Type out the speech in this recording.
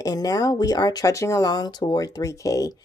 And now we are trudging along toward 3K.